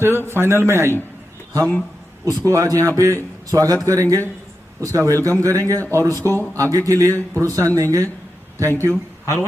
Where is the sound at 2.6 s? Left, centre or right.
Right.